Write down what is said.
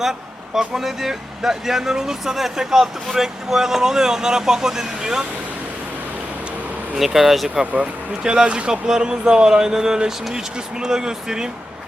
Pako ne diye diyenler olursa da etek altı bu renkli boyalar oluyor. Onlara pako deniliyor. Nikelajlı kapı. Nikelajlı kapılarımız da var aynen öyle. Şimdi iç kısmını da göstereyim.